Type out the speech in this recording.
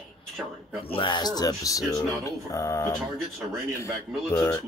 Last episode. It's not over. The targets, Iranian-backed militants. But